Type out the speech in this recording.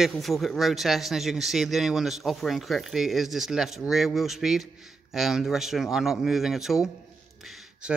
Vehicle for a quick road test, and as you can see, the only one that's operating correctly is this left rear wheel speed. The rest of them are not moving at all. So.